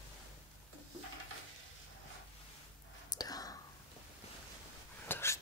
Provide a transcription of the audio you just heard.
Да. Да.